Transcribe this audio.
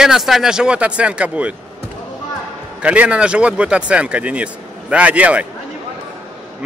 Колено ставь на живот, оценка будет. Колено на живот будет оценка, Денис. Да, делай.